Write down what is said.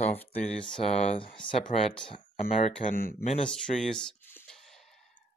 Of these separate American ministries.